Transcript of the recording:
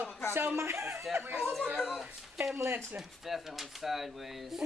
Show my It's definitely, Pam Lynch. Definitely sideways.